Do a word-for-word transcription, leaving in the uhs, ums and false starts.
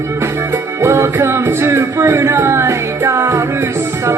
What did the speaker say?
Welcome to Brunei Darussalam.